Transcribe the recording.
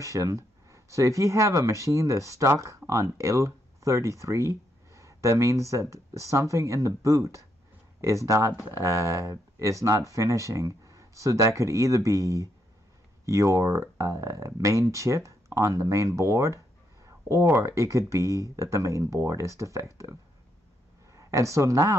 So if you have a machine that's stuck on L33, that means that something in the boot is not finishing. So that could either be your main chip on the main board, or it could be that the main board is defective. And so now